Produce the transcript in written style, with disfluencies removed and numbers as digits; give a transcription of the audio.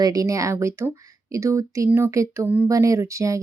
ರೆಡಿನೇ ಆಗೋಯ್ತು. ಇದು ತಿನ್ನೋಕೆ ತುಂಬಾ ರುಚಿಯಾಗಿ.